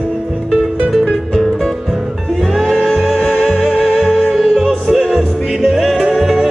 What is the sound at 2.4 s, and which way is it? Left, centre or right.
Music, centre.